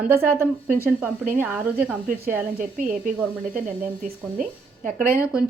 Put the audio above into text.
100% pension పంపిణీని ఆ రోజే కంప్లీట్ చేయాలని చెప్పి ఏపీ గవర్నమెంట్ అయితే నిర్ణయం తీసుకుంది. ఎక్కడైనా కొంచెం.